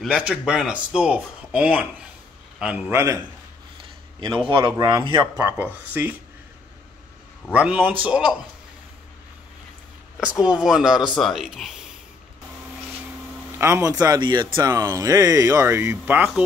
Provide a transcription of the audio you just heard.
Electric burner stove on and running. You know, hologram here, Papa. See? Running on solar. Let's go over on the other side. I'm on side of your town. Hey, are you back?